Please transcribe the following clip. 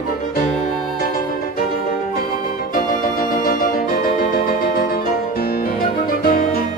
(no speech)